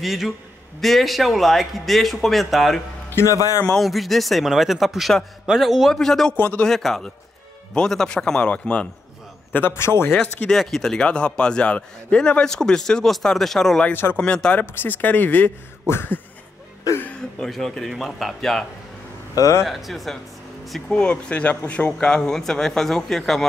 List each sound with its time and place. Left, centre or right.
0.0 s speech: centre
3.2 s a man's voice: left
3.8 s speech: centre
6.3 s speech: left
6.6 s a man's voice: centre
9.5 s a man's voice: left
10.1 s a man's voice: centre
13.9 s a man's voice: left
14.2 s speech: centre
14.7 s a man's voice: left
17.4 s speech: centre
19.3 s a man's voice: left
19.6 s speech: centre
20.9 s a man's voice: centre